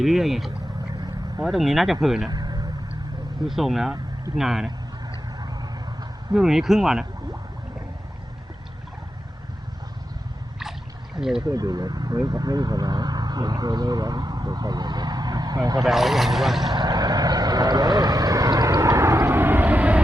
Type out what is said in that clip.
เรื่อยไง เพราะว่าตรงนี้น่าจะเพลินอะ ดูทรงแล้วอีกนานอะ อยู่ตรงนี้ครึ่งวันอะ เนี่ยจะขึ้นดูเลยไม่มีคนมาไม่ร้องเดี๋ยวไปเลย เราก็ไปเอาอย่างนี้ว่า รอเลย